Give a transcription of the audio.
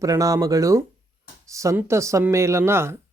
ಪ್ರಣಾಮಗಳು. ಸಂತ ಸಮ್ಮೇಳನ.